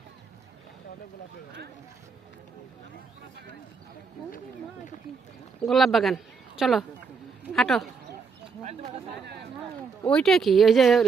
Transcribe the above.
গোলাপ বাগান, চলো হাঁটো। ওইটা কি ওই যে?